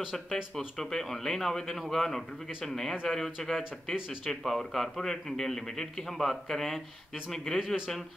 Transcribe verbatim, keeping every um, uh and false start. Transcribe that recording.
सत्ताईस पोस्टों पे ऑनलाइन आवेदन होगा। नोटिफिकेशन नया जारी हो चुका है। छत्तीस state power corporate Indian limited की हम बात करें, जिसमें ग्रेजुएशन।